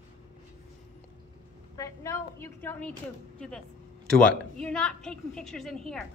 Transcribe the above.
But no, you don't need to do this. Do what? You're not taking pictures in here.